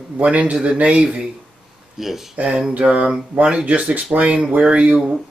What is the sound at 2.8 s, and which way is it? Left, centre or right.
Speech, right.